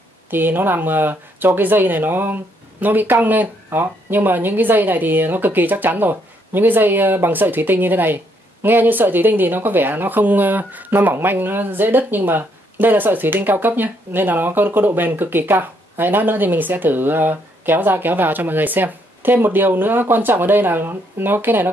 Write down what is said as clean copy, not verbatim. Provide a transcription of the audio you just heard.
Thì nó làm cho cái dây này nó bị cong lên. Đó, nhưng mà những cái dây này thì nó cực kỳ chắc chắn rồi. Những cái dây bằng sợi thủy tinh như thế này, nghe như sợi thủy tinh thì nó có vẻ nó không, nó mỏng manh, nó dễ đứt, nhưng mà đây là sợi thủy tinh cao cấp nhé, nên là nó có độ bền cực kỳ cao. Đấy, lát nữa thì mình sẽ thử kéo ra kéo vào cho mọi người xem. Thêm một điều nữa quan trọng ở đây là cái này nó.